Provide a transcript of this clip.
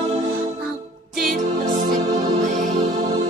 I did the simple way.